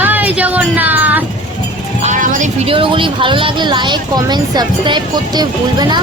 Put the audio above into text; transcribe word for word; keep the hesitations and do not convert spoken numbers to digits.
জয় জগন্নাথ। আর আমাদের ভিডিওগুলি ভালো লাগলে like, comment, subscribe করতে ভুলবে না।